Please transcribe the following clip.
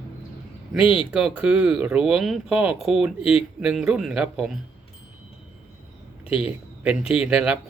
นี่ก็คือหลวงพ่อคูณอีกหนึ่งรุ่นครับผม ที่เป็นที่ได้รับ